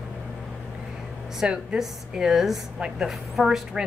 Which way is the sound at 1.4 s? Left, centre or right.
Centre.